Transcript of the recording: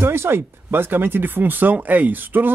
Então é isso aí, basicamente de função é isso. Todas